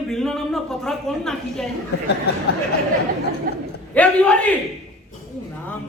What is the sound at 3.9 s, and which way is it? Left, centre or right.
Speech, centre.